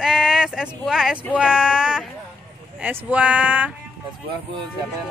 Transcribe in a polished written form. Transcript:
Es buah, es buah. Es buah. Es buah, Bu. Siapa yang